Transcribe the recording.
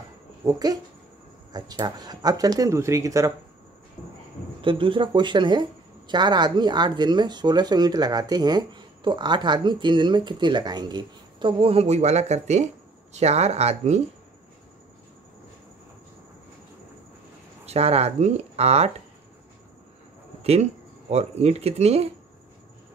Okay, अच्छा अब चलते हैं दूसरी की तरफ। तो दूसरा क्वेश्चन है, 4 आदमी 8 दिन में 1600 ईंट लगाते हैं तो 8 आदमी 3 दिन में कितनी लगाएंगे? तो वो हम वही वाला करते हैं, 4 आदमी 8 दिन और ईंट कितनी है?